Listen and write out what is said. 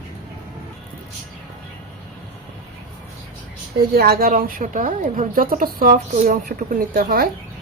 এই যে আগার অংশটা এভাবে যতটা সফট ওই অংশটুকু নিতে হয়।